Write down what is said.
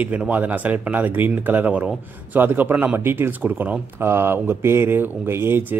வேணுமோ அதை நான் செலக்ட் பண்ணால் அது க்ரீன் கலரில் வரும். ஸோ அதுக்கப்புறம் நம்ம டீட்டெயில்ஸ் கொடுக்கணும். உங்கள் பேர், உங்கள் ஏஜ்.